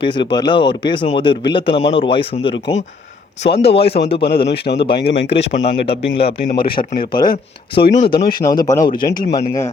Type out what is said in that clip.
பேசியிருப்பார்ல, அவர் பேசும்போது ஒரு வில்லத்தனமான ஒரு வாய்ஸ் வந்து இருக்கும். ஸோ அந்த வாய்ஸை வந்து பண்ண தனுஷ் வந்து பயங்கரமாக என்கரேஜ் பண்ணாங்க டப்பிங்கில் அப்படின்ற மாதிரி ஷேர் பண்ணியிருப்பாரு. ஸோ இன்னொன்று, தனுஷ் நான் வந்து பண்ண ஒரு ஜென்டில்மேனுங்க.